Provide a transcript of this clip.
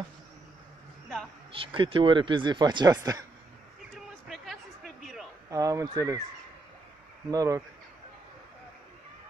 Da. Și câte ore pe zi faci asta? E drumul spre casă, spre birou. Am înțeles. Noroc.